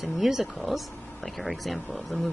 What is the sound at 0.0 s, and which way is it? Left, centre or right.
Speech, centre.